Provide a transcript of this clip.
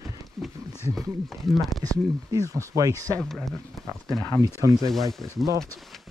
These must weigh several, I don't know how many tons they weigh, but it's a lot.